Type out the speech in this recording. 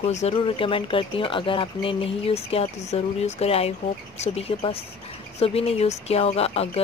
ज़रूर रिकमेंड करती हूँ। अगर आपने नहीं यूज़ किया तो ज़रूर यूज़ करें। I hope सभी के पास सभी ने यूज़ किया होगा। अगर।